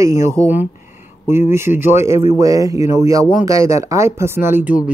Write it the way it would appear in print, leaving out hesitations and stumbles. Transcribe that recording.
In your home. We wish you joy everywhere. You know, you are one guy that I personally do.